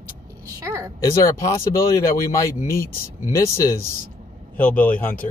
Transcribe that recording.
Sure. Is there a possibility that we might meet Mrs. Hillbilly Hunter?